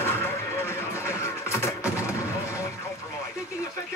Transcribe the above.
Target area updated. Hardpoint compromised. Taking effective.